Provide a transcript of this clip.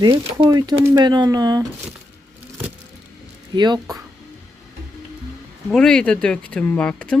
Nereye koydum ben onu? Yok. Burayı da döktüm baktım.